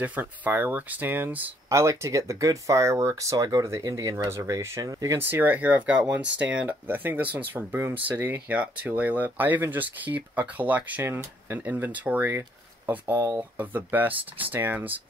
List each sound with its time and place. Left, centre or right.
0.0 s speech: right
1.7 s speech: right
5.3 s speech: right